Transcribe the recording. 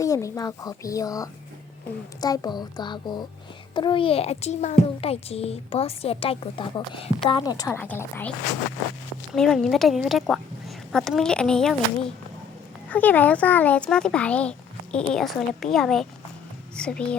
သူ့ရဲ့မိန်းမကိုခေါ်ပြီးတော့တိုက်ပေါ်သွားဖို့သူတို့ရဲ့အကြီးမားဆုံးတိုက်ကြီး boss ရဲ့တိုက်ကိုသွားဖို့ကားနဲ့ထွက်လာခဲ့လိုက်ပါတယ်။မိမမြင်မတက်မြင်မတက်ကွာ။ငါသမီးလေးအနေရောက်နေပြီ။ဟုတ်ကဲ့ပါယောက်ျားကလည်းကျမသိပါတယ်။အေးအေးအဆိုလည်းပြီးရပဲဆိုပြီး။